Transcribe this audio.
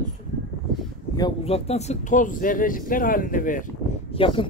Ya uzaktan sık, toz zerrecikler halinde ver. Yakın.